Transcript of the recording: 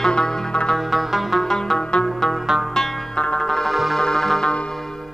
(no speech)